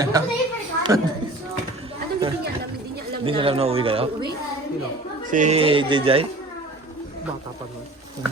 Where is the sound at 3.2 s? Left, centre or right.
Centre.